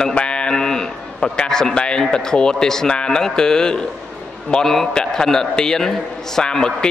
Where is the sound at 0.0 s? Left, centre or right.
Left.